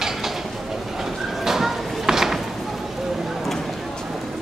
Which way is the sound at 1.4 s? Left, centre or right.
Centre.